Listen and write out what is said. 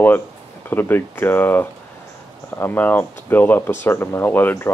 It, put a big amount, build up a certain amount, let it dry.